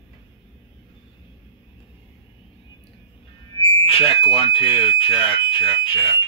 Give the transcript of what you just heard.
Check 1, 2, check, check, check.